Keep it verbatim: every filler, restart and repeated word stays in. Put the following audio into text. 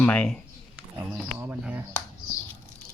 ใหม่ เอาไหม อ๋อมันฮะ